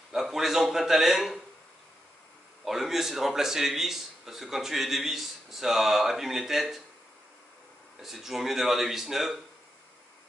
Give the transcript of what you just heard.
Là, pour les empreintes Allen, alors le mieux c'est de remplacer les vis, parce que quand tu as des vis, ça abîme les têtes. C'est toujours mieux d'avoir des vis neuves.